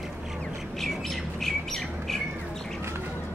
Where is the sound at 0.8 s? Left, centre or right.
Centre.